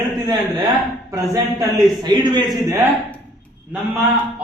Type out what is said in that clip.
ಹೇಳ್ತಿದೆ ಅಂದ್ರೆ, ಪ್ರೆಸೆಂಟ್ ಅಲ್ಲಿ side ways ಇದೆ ನಮ್ಮ.